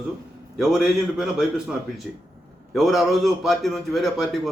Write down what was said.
ఎవరు ఏజెంట్ పైన భయపిస్తున్నారు పిలిచి. ఎవరు ఆ రోజు పార్టీ నుంచి వేరే పార్టీకి.